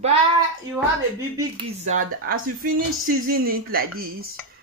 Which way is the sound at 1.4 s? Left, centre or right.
Centre.